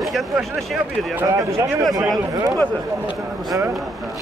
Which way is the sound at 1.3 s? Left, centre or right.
Right.